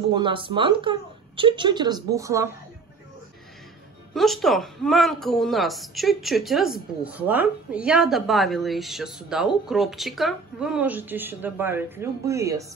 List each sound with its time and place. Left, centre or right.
0.1 s a woman's voice: centre
4.1 s a woman's voice: centre